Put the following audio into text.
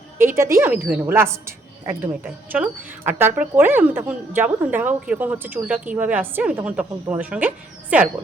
এইটা দিয়ে আমি ধুয়ে নেবো লাস্ট, একদম এটাই। চলো, আর তারপরে করে আমি তখন যাবো, তখন দেখাবো কীরকম হচ্ছে চুলটা, কীভাবে আসছে, আমি তখন তোমাদের সঙ্গে শেয়ার করবো।